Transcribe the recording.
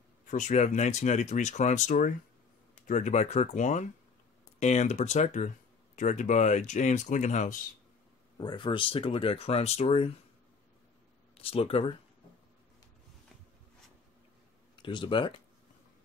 First we have 1993's Crime Story, directed by Kirk Wan, and The Protector, directed by James Glickenhaus. Right, first take a look at Crime Story. Slipcover. Here's the back.